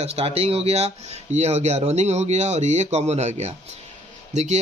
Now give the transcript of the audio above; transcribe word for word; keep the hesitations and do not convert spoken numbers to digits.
Starting हो गया, ये हो गया रनिंग हो गया और ये कॉमन हो गया। देखिए।